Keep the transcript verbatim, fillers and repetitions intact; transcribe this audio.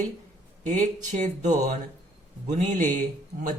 एक छेद दोन गुणिले.